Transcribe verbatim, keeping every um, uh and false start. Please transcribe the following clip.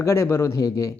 ಹೊರಗಡೆ ಬರೋದು ಹೇಗೆ?